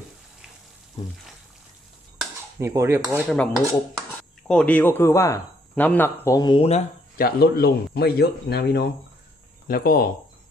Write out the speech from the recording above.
นี่ก็เรียบร้อยสำหรับหมูอบ ข้อดีก็คือว่าน้ำหนักของหมูนะจะลดลงไม่เยอะนะพี่น้อง แล้วก็